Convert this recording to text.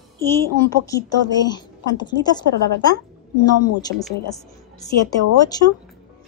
Y un poquito de pantuflitas, pero la verdad, no mucho, mis amigas. 7 o 8.